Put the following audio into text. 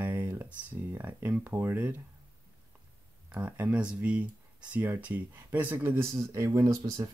Let's see, I imported msvcrt. Basically, this is a Windows specific